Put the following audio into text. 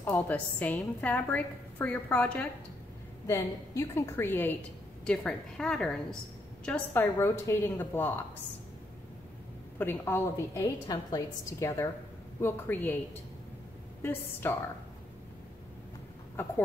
All the same fabric for your project, then you can create different patterns just by rotating the blocks. Putting all of the A templates together will create this star. A